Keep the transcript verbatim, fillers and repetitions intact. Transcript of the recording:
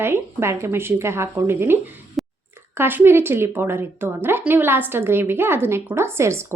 ಬ್ಯಾಡಗಿ ಮೆಣಸಿನ್ಕಾಯಿ ಹಾಕ್ಕೊಂಡಿದ್ದೀನಿ. Kashmiri chilli powder ಇತ್ತು ಅಂದರೆ ನೀವು ಲಾಸ್ಟ್ ಗ್ರೇವಿಗೆ ಅದನ್ನೇ ಕೂಡ ಸೇರಿಸ್ಕೊ.